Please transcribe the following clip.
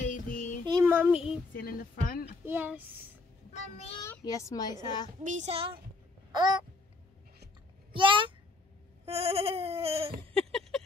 Baby. Hey, Mommy. Sit in the front? Yes. Mommy. Yes, Maisa. Misa. Yeah.